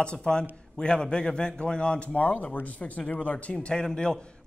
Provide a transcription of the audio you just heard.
Lots of fun. We have a big event going on tomorrow that we're just fixing to do with our Team Tatum deal.